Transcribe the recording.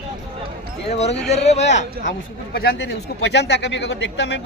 तेरे भरोसे दे रहे भैया, हम उसको कुछ पहचानते नहीं, उसको पहचानता कभी कभी देखता मैं।